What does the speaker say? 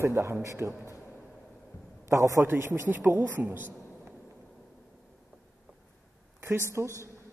In der Hand stirbt. Darauf wollte ich mich nicht berufen müssen. Christus.